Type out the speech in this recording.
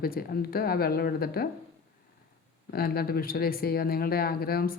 എന്നിട്ട് ആ വെള്ളം എടുത്തിട്ട് നല്ലതായിട്ട് വിഷ്വലൈസ് ചെയ്യുക. നിങ്ങളുടെ ആഗ്രഹം.